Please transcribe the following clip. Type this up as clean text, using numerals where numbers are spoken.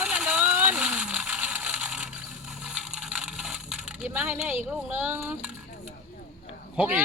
นโดน หยิบมาให้แม่อีกลูกนึง หกอีก.